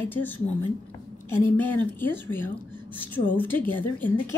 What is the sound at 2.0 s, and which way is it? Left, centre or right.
A woman's voice, centre.